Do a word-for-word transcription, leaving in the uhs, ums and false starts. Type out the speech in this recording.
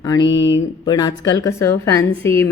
आणि पण आजकाल कसं फॅन्सी.